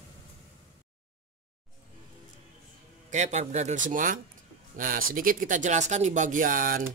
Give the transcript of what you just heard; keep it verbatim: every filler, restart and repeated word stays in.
Oke, para brother semua. Nah, sedikit kita jelaskan di bagian.